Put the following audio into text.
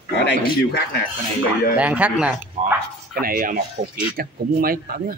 Ở đây cũng điêu khắc nè, cái này đang khắc nè. Cái này một cục chị chắc cũng mấy tấn.